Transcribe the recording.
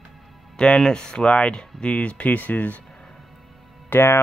Then slide these pieces down.